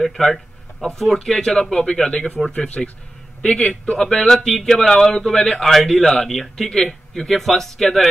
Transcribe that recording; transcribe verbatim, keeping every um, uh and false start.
Third, अब fourth के लिए चलो आप कॉपी कर देंगे, fourth fifth six, ठीक है। तो अब मैंने तीन के बराबर हो तो मैंने आर डी लगा दिया, ठीक है, क्योंकि फर्स्ट के अंदर।